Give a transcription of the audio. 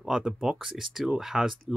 Out the box, it still has